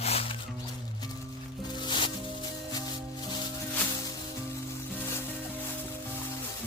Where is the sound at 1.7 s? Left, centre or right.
Centre.